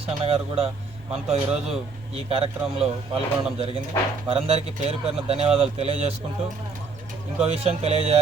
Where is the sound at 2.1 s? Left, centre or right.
Right.